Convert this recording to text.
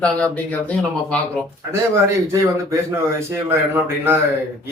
அப்படிங்கிறதையும் நம்ம பாக்குறோம். அதே மாதிரி விஜய் வந்து பேசின விஷயம் என்ன அப்படின்னா,